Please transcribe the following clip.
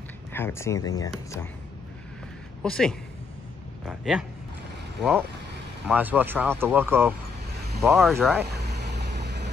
Haven't seen anything yet, so we'll see. But yeah, well, might as well try out the local bars, right?